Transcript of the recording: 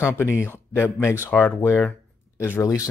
Company that makes hardware is releasing.